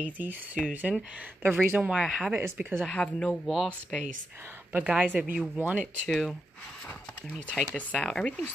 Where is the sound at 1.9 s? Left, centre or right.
Centre.